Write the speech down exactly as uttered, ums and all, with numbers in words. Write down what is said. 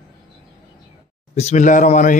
बिस्मिल्लाहिर्रहमानिर्रहीम।